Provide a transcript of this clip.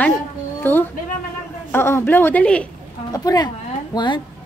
One, two. Oo, blow, dali. Apura. One.